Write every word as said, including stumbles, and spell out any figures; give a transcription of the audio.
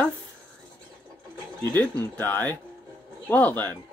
You didn't die? Well then.